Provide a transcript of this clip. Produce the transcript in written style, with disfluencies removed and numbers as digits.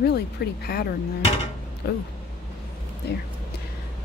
Really pretty pattern though. Oh, there.